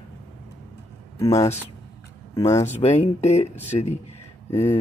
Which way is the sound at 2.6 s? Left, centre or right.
Left.